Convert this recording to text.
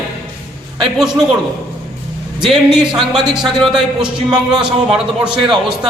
আমি প্রশ্ন করব যে এমনি সাংবাদিক স্বাধীনতায় পশ্চিমবঙ্গ সহ ভারতবর্ষের অবস্থা।